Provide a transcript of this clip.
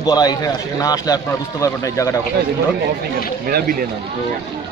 বলা, এখানে না আসলে আপনারা বুঝতে পারবেন না এই জায়গাটা কত সুন্দর। মেরা বিলে নাম তো।